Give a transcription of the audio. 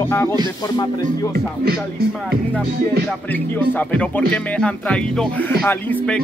Hago de forma preciosa, un talismán, una piedra preciosa. Pero ¿por qué me han traído al inspector?